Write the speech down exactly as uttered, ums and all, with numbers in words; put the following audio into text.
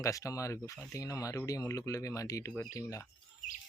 கஷ்டமாக இருக்குது. பார்த்தீங்கன்னா மறுபடியும் முள்ளுக்குள்ளே போய் மாட்டிக்கிட்டு பார்த்தீங்களா.